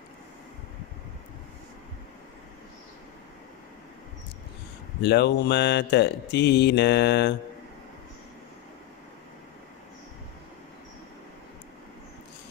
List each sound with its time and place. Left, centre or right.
5.0 s speech: left